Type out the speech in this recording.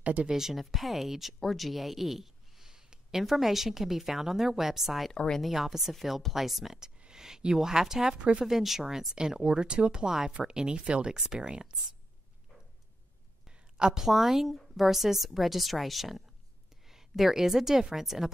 A division of PAGE or GAE. Information can be found on their website or in the Office of Field Placement. You will have to have proof of insurance in order to apply for any field experience. Applying versus registration. There is a difference in